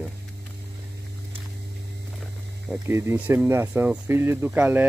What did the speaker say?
Aqui de inseminação, filho do Caleb.